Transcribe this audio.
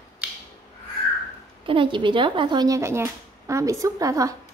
Cái này chỉ bị rớt ra thôi nha cả nhà. Bị xúc ra thôi.